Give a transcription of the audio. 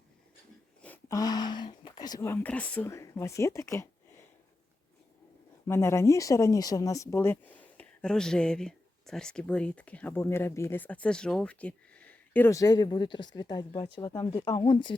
А, покажу вам красу. У вас є таке? У мене раніше в нас були рожеві царські борідки або мірабіліс, а це жовті. І рожеві будуть розквітати, бачила. Там, де... А, он цвіт.